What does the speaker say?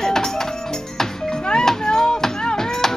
Smile, Bill. Smile, Ruth.